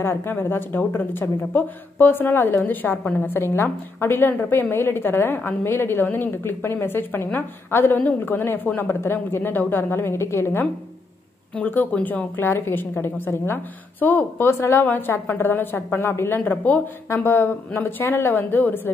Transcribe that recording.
இருக்கேன். வேறு ஏதாச்சும் டவுட் இருந்துச்சு அப்படின்றப்போ பர்சனலாக அதில் வந்து ஷேர் பண்ணுங்கள், சரிங்களா? அப்படி இல்லைன்றப்போ என் மெயில் ஐடி தரேன். அந்த மெயில் ஐடியில் வந்து நீங்கள் கிளிக் பண்ணி மெசேஜ் பண்ணிங்கன்னா அதில் வந்து உங்களுக்கு வந்து நான் என் ஃபோன் நம்பர் தரேன். உங்களுக்கு என்ன டவுட்டாக இருந்தாலும் என்கிட்ட கேளுங்க, உங்களுக்கு கொஞ்சம் கிளாரிஃபிகேஷன் கிடைக்கும், சரிங்களா? ஸோ பர்சனலாக சேட் பண்ணுறதாலும் சேட் பண்ணலாம். அப்படி இல்லைன்றப்போ நம்ம சேனலில் வந்து ஒரு சில